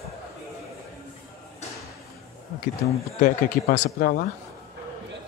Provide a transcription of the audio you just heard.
Aqui tem um boteco aqui, passa pra lá.